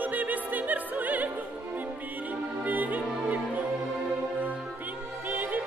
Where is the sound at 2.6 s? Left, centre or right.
Right.